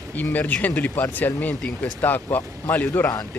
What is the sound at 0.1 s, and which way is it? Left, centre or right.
Speech, left.